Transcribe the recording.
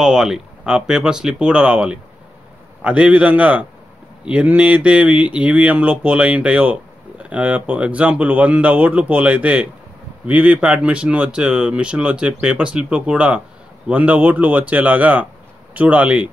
అవ్వాలి, ఆ paper slip కూడా రావాలి. అదేవిధంగా ఎన్ని అయితే ఈవీఎంలో పోల్ అయి ఉంటాయో, ఎగ్జాంపుల్ 100 ఓట్లు పోలైతే వీవీప్యాట్ మిషన్లో వచ్చే పేపర్ స్లిప్లో కూడా 100 ఓట్లు వచ్చేలాగా చూడాలి.